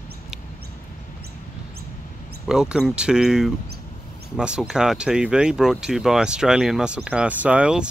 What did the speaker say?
Welcome to Musclecar TV, brought to you by Australian Muscle Car Sales.